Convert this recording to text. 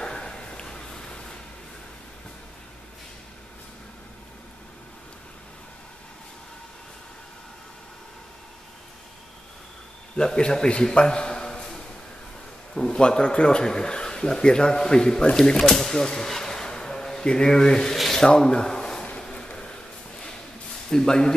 La pieza principal con 4 closets. La pieza principal tiene 4 closets. Tiene sauna. El baño.